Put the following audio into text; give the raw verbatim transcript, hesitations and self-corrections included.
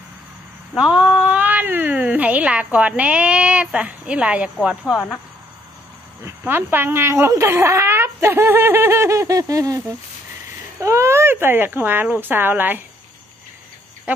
นอนให้อีหลากอดแน่จ้ะอีหลาอย่ากอดพ่อเนาะ นอนปางงางลงกระลับจ้ะ โอ้ยแต่อยากหัวลูกสาวหลาย